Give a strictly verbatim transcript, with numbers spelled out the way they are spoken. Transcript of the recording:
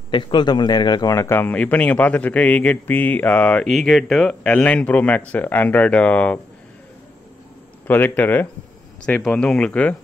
டெக்ஸ்கோல் தமிழ் நேயர்களுக்கு வணக்கம். இப்போ நீங்கள் பார்த்துட்டு இருக்க eGate P eGate L nine Pro Max Android projector. So இப்போ வந்து உங்களுக்கு.